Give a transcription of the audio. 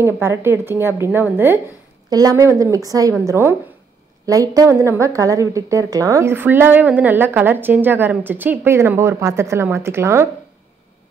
நீங்கள் பரட்டி எடுத்தீங்க அப்படின்னா வந்து எல்லாமே வந்து மிக்ஸ் ஆகி வந்துடும். லைட்டாக வந்து நம்ம கலரி விட்டுக்கிட்டே இருக்கலாம். இது ஃபுல்லாகவே வந்து நல்லா கலர் சேஞ்ச் ஆக ஆரம்பிச்சிச்சு. இப்போ இதை நம்ம ஒரு பாத்திரத்தில் மாற்றிக்கலாம்.